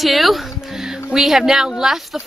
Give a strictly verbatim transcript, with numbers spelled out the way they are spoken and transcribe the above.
Two, we have now left the